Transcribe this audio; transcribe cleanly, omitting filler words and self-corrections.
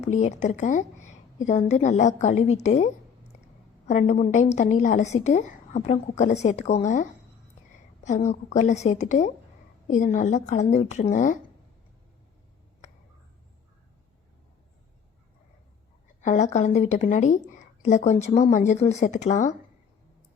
புளி எடுத்திருக்கேன். இதை வந்து நல்லா கழுவிட்டு 2-3 டைம் தண்ணியில் அலசிட்டு அப்புறம் குக்கரில் சேர்த்துக்கோங்க. பாருங்கள், குக்கரில் சேர்த்துட்டு இதை நல்லா கலந்து விட்டுருங்க. நல்லா கலந்து விட்ட பின்னாடி இதில் கொஞ்சமாக மஞ்சள் தூள் சேர்த்துக்கலாம்.